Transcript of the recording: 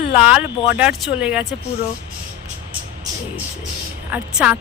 লাল border চলে গেছে পুরো। এই যে, আর চাঁদ।